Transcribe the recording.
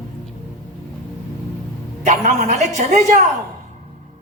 त्यांना म्हणाले, चले जाओ.